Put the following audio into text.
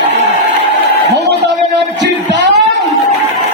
মমতা ব্যানার্জির দাম।